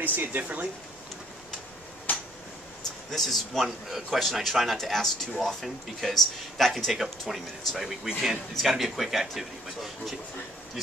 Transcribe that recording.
See it differently? This is one question I try not to ask too often because that can take up 20 minutes, right? We can't, it's got to be a quick activity. But you